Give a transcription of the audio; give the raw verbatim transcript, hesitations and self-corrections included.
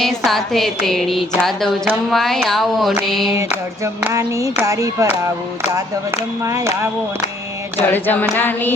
સાથે તેડી જાદવ જમવાય આવો ને. જળ જમનાની જારી ભરાવું, જાદવ જમવા આવો ને. જળ જમનાની.